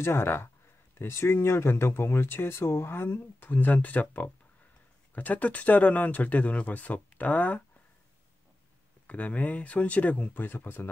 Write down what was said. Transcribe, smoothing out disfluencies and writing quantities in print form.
투자하라. 네, 수익률 변동폭을 최소한 분산 투자법. 그러니까 차트 투자로는 절대 돈을 벌 수 없다. 그 다음에 손실의 공포에서 벗어나.